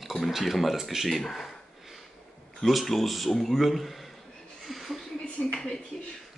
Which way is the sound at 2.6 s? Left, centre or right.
Centre.